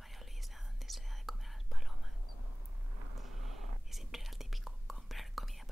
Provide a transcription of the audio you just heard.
María Luisa, donde se da de comer a las palomas. Y siempre era típico comprar comida.